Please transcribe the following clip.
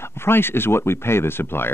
Price is what we pay the supplier.